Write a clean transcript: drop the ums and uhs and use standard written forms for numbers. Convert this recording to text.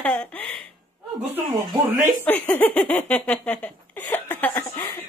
Ah, gusto mo, burles?